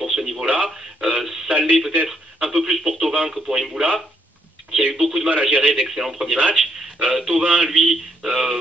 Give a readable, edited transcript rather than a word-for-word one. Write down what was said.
Pour ce niveau-là. Ça l'est peut-être un peu plus pour Thauvin que pour Imbula, qui a eu beaucoup de mal à gérer d'excellents premiers matchs. Thauvin, lui,